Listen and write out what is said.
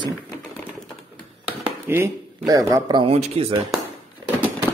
E levar para onde quiser.